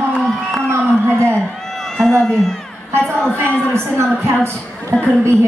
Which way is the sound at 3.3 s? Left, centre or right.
Right.